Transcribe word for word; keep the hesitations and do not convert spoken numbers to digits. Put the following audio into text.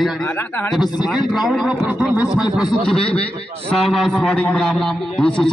ତେବେ ସେକେଣ୍ଡ ରାଉଣ୍ଡର ପ୍ରଥମ ମ୍ୟାଚ୍ ପାଇଁ ପ୍ରସ୍ତୁତ ଥିବେ ସାଉନା ସ୍ପୋର୍ଟିଂ ବନାମ।